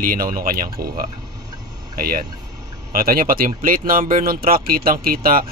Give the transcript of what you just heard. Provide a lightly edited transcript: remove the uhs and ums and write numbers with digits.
Linaw nung kanyang kuha. Ayan. Makita nyo, pati yung plate number ng truck, kitang-kita.